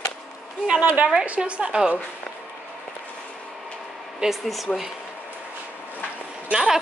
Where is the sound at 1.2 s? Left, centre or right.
Right.